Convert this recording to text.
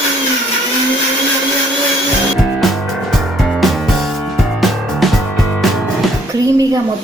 క్రీమీగా.